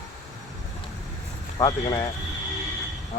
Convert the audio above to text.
பார்த்துக்கணே.